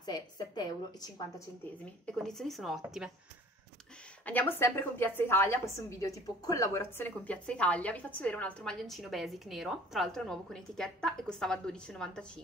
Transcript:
7,50 euro. Le condizioni sono ottime. Andiamo sempre con Piazza Italia, questo è un video tipo collaborazione con Piazza Italia, vi faccio vedere un altro maglioncino basic nero, tra l'altro è nuovo con etichetta e costava 12,95.